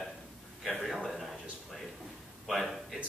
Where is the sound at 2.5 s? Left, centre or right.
Centre.